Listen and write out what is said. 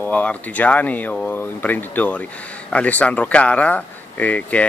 Artigiani o imprenditori. Alessandro Cara, che